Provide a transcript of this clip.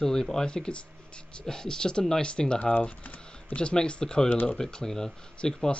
But I think it's just a nice thing to have. It just makes the code a little bit cleaner. So you can pass